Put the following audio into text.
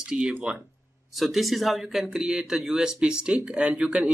SDA1. So this is how you can create a USB stick, and you can